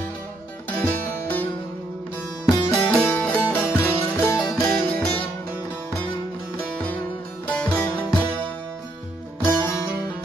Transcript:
(no speech)